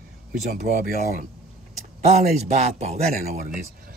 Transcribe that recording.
Which is on Bribie Island. Balinese bath bowl, they don't know what it is.